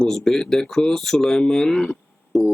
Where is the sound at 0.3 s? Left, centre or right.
Centre.